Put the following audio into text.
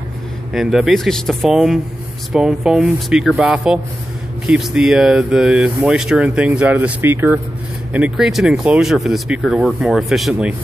And basically it's just a foam speaker baffle. Keeps the moisture and things out of the speaker, and it creates an enclosure for the speaker to work more efficiently.